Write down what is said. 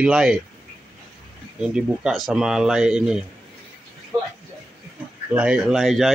Lai. Yang dibuka sama Lai ini. Lai.